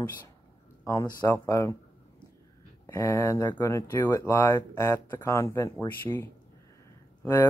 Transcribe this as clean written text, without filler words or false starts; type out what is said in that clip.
On the cell phone. And they're going to do it live at the convent where she lived.